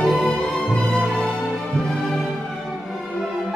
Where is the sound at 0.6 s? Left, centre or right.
Centre.